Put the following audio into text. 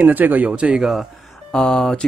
的这个有这个。